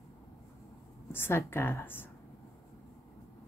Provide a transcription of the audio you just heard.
Sacadas.